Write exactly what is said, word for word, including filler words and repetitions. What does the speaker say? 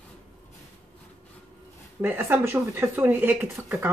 أصلا بشوف بتحسوني هيك تفكك.